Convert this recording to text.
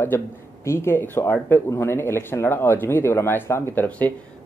जब PK 108 पे उन्होंने इलेक्शन लड़ा और जमीयत उलमा इस्लाम की तरफ से।